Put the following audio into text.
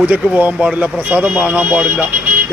പൂജയ്ക്ക് പോകാൻ പാടില്ല, പ്രസാദം വാങ്ങാൻ പാടില്ല.